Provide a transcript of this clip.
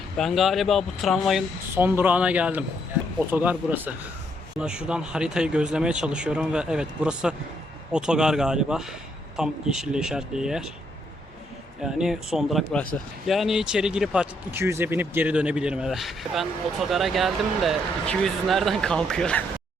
Ben galiba bu tramvayın son durağına geldim. Otogar burası. Şuradan haritayı gözlemeye çalışıyorum ve evet, burası otogar galiba. Tam yeşille işaretli yer. Yani son durak burası. Yani içeri girip artık 200'e binip geri dönebilirim eve. Ben otogara geldim de 200 nereden kalkıyor?